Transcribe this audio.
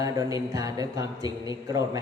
โดนนินทาด้วยความจริงนี่โกรธไหม?